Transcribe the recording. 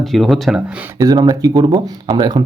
Zero হচ্ছে না। এই জন্য আমরা কী করব, আমরা এখন